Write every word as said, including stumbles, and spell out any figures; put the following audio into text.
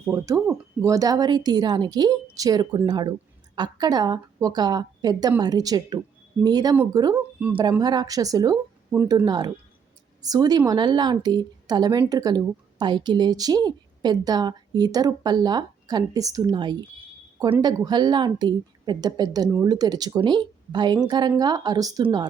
పోతూ గోదావరి తీరానికి చేరుకున్నాడు. అక్కడ ఒక పెద్ద మర్రి చెట్టు మీద ముగ్గురు బ్రహ్మరాక్షసులు ఉంటున్నారు. సూది మొనల్లాంటి తల వెంట్రుకలు పైకి లేచి పెద్ద ఈతరుప్పల్లా కనిపిస్తున్నాయి. కొండ గుహల్లాంటి పెద్ద పెద్ద నోళ్లు తెరుచుకుని భయంకరంగా అరుస్తున్నారు.